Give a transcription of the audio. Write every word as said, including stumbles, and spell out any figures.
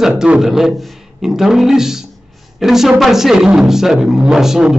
toda, né? Então eles, eles são parceirinhos, sabe? Um maçom do